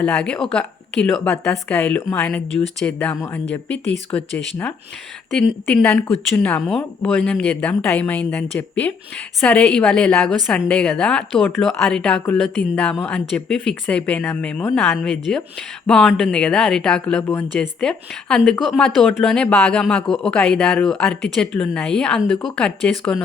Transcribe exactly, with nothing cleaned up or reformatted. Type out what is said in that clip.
అలాగే ఒక కిలో బత్తాసికాయలు మా ఆయనకు జ్యూస్ చేద్దాము అని చెప్పి తీసుకొచ్చేసిన. తిన్ తినడానికి కూర్చున్నాము, భోజనం చేద్దాం టైం అయిందని చెప్పి. సరే ఇవాళ ఎలాగో సండే కదా, తోటలో అరిటాకుల్లో తిందాము అని చెప్పి ఫిక్స్ అయిపోయినాం మేము. నాన్ వెజ్ బాగుంటుంది కదా అరిటాకులో భోంచేస్తే. అందుకు మా తోటలోనే బాగా మాకు ఒక ఐదారు అరటి చెట్లు ఉన్నాయి, అందుకు కట్ చేసుకొని.